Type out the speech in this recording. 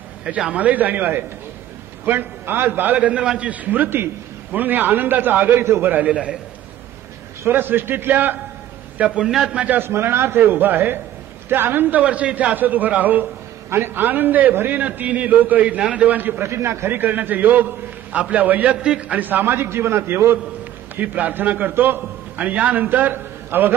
ह्याची आम्हालाही जाणीव आहे. पण आज बालगंधर्वांची स्मृती म्हणून हे आनंदाचा आगर इथे उभं राहिलेलं आहे. स्वरसृष्टीतल्या त्या पुण्यात्म्याच्या स्मरणार्थ हे उभं आहे. ते अनंत वर्ष इथे असंच उभं राहो आणि आनंदे भरीन तिन्ही लोक ही ज्ञानदेवांची प्रतिज्ञा खरी करण्याचे योग आपल्या वैयक्तिक आणि सामाजिक जीवनात येवोत ही प्रार्थना करतो. आणि यानंतर अवघ.